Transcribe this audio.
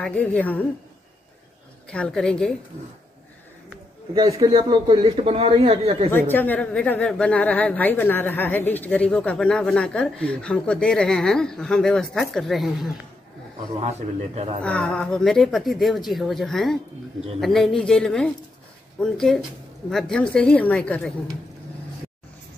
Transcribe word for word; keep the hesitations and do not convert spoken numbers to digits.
आगे भी हम ख्याल करेंगे। तो क्या इसके लिए आप लोग कोई लिस्ट बनवा रही हैं या कैसे? बच्चा मेरा बेटा बना रहा है, भाई बना रहा है, लिस्ट गरीबों का बना बना कर हमको दे रहे हैं, हम व्यवस्था कर रहे हैं। और वहाँ से भी लेटर आ रहा है। आ, मेरे पति देव जी हो जो हैं नैनी जेल में, उनके माध्यम से ही हम कर रही हूँ।